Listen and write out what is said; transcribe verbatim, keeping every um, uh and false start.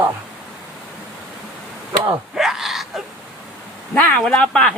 Na, wala pa.